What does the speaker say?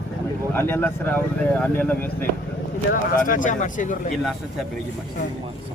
ಅಲ್ಲೆಲ್ಲ ಸರ್ ಅವ್ರದ್ದೇ, ಅಲ್ಲೆಲ್ಲ ವ್ಯವಸ್ಥೆ ಇರುತ್ತೆ. ಇಲ್ಲಿ ನಾಷ್ಟಾ ಚಾ ಬೆಳಿಗ್ಗೆ ಮಾಡ್ಸಿದ್ರು.